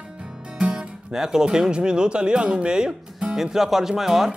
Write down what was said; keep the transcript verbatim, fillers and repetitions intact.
Né? Coloquei um diminuto ali, ó, no meio, entre o acorde maior.